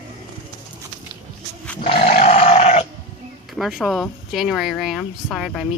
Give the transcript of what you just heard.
Commercial January ram sired by Meat.